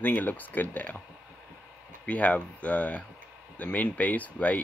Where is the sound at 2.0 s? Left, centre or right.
Left.